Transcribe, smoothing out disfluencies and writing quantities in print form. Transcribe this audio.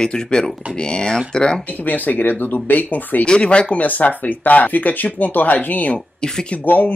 Peito de peru. Ele entra. Aqui que vem o segredo do bacon fake. Ele vai começar a fritar, fica tipo um torradinho e fica igual um